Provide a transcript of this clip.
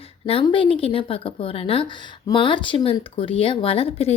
நம்ம இன்றைக்கி என்ன பார்க்க போகிறோன்னா, மார்ச் மந்த்க்குரிய வளர்பிறை.